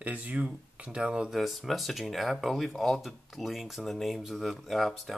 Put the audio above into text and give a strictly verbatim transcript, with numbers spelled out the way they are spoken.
is you can download this messaging app. I'll leave all the links and the names of the apps down.